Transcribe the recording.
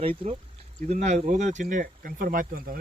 ರೈತರು ಇದನ್ನ ರೋಗದ ಚಿಹ್ನೆ ಕನ್ಫರ್ಮ್ ಆಯ್ತು ಅಂತಂದ್ರೆ.